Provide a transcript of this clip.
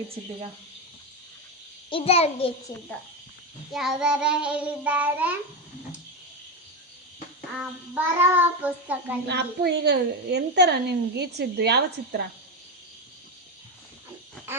ಗೀಚಿದ್ದೀಗ? ಇದರ ಗೀಚಿದ್ದು ಯಾವ್ದಾರ ಹೇಳಿದ್ದಾರೆ? ಬರವ ಪುಸ್ತಕ. ಅಪ್ಪು, ಈಗ ಎಂತರ ನೀನು ಗೀಚಿದ್ದು? ಯಾವ ಚಿತ್ರ?